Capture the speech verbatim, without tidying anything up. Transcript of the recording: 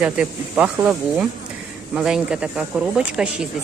Взяти пахлаву. Маленька така коробочка, шістдесят.